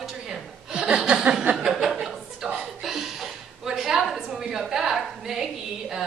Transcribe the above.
Put your hand up. Stop. What happened is when we got back, Maggie